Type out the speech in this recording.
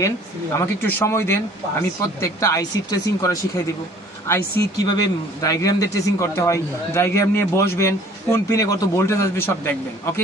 আমাকে একটু সময় দেন, আমি প্রত্যেকটা আইসি ট্রেসিং করা শিখাই দিব। আইসি কিভাবে ডায়াগ্রাম দিয়ে ট্রেসিং করতে হয়, ডায়াগ্রাম নিয়ে বসবেন, কোন পিনে কত ভোল্টেজ আসবে সব দেখবেন। ওকে।